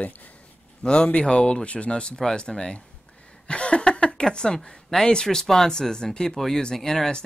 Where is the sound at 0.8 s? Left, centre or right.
Centre.